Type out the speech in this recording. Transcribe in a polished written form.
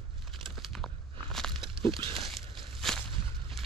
Oops.